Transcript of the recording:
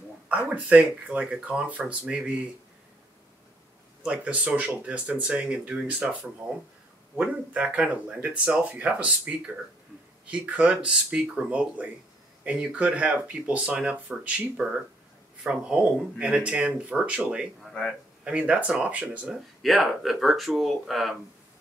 I would think like a conference, maybe like the social distancing and doing stuff from home, wouldn't that kind of lend itself? You have a speaker, he could speak remotely, and you could have people sign up for cheaper from home and attend virtually. Right. I mean, that's an option, isn't it? Yeah, the virtual.